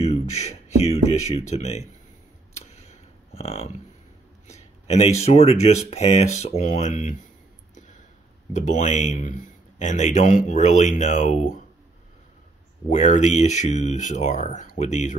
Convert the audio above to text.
Huge, huge issue to me. And they sort of just pass on the blame, and they don't really know where the issues are with these.